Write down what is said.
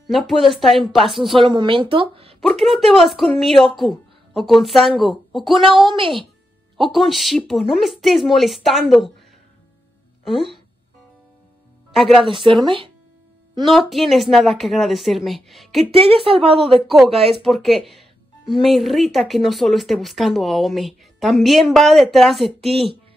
¿No puedo estar en paz un solo momento? ¿Por qué no te vas con Miroku? ¿O con Sango? ¿O con Aome? ¿O con Shippo? ¡No me estés molestando! ¿Eh? ¿Agradecerme? No tienes nada que agradecerme. Que te haya salvado de Koga es porque me irrita que no solo esté buscando a Ome, también va detrás de ti.